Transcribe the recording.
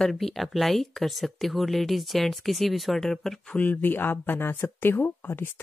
पर भी अप्लाई कर सकते हो। लेडीज जेंट्स किसी भी स्वेटर पर फुल भी आप बना सकते हो। और इस